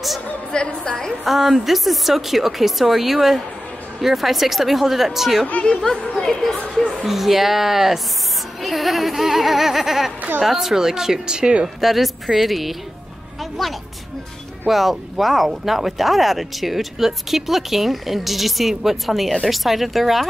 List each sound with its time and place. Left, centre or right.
0.5 s a woman's voice: left
1.2 s speech: centre
5.9 s speech: left
6.2 s a woman's voice: centre; by 11.7 s right
11.8 s a woman's voice: centre